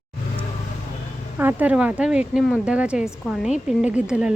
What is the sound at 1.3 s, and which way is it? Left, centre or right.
Speech, centre.